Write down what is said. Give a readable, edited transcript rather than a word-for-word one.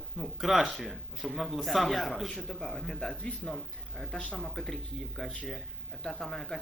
Ну, краще, щоб у нас було саме краще. Я хочу додати, да, звісно, та ж сама Петриківка чи та сама якась.